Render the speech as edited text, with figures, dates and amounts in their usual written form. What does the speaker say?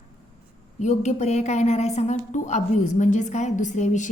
योग्य पर्याय काय येणार आहे सांगा. टू अब्यूज म्हणजेच काय? दुसऱ्याविषयी.